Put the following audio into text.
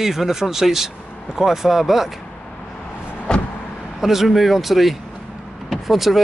Aveman, the front seats are quite far back. And as we move on to the front of the